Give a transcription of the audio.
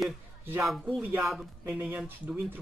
já goleado ainda antes do intervalo.